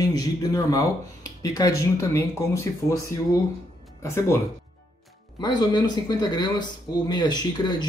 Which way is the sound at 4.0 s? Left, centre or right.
Centre.